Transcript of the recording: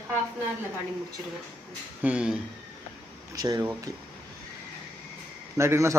Half an ஹவரில் பண்ணி முடிச்சிடுவேன். ம், சரி, ஓகே. நைட்டு என்ன?